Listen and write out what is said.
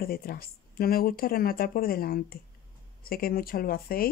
Detrás. No me gusta rematar por delante. Sé que muchas lo hacéis.